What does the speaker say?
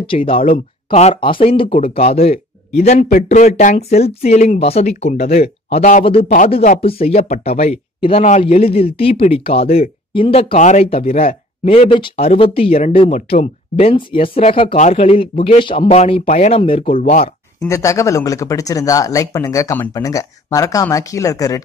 செய்தாலும் கார் அசைந்து கொடுக்காது. இதன் petrol tank self ceiling வசதி கொண்டது. அதாவது பாதுகாப்பு செய்யப்பட்டவை. இதனால் எளிதில் தீப்பிடிக்காது. இந்த காரை தவிர மேபெச் 62 மற்றும் பென்ஸ் எஸ் ரக கார்களில் முகேஷ் அம்பானி பயணம் மேற்கொள்வார். இந்த தகவல் உங்களுக்கு பிடிச்சிருந்தா லைக் பண்ணுங்க, கமெண்ட் பண்ணுங்க. மறக்காம கீழ இருக்க ரெட்